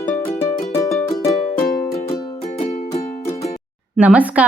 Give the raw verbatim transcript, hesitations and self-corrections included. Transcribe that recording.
नमस्कार.